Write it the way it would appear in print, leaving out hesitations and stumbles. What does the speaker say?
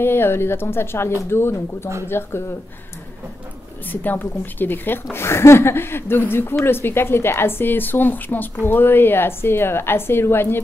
Les attentats de Charlie Hebdo, donc autant vous dire que c'était un peu compliqué d'écrire. Donc du coup, le spectacle était assez sombre, je pense, pour eux, et assez éloigné.